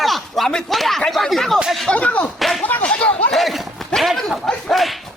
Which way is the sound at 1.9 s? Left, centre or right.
Left.